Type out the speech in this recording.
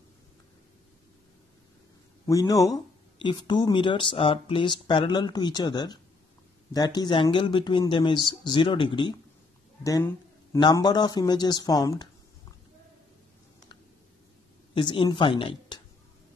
We know if two mirrors are placed parallel to each other, that is angle between them is 0 degree, then number of images formed is infinite.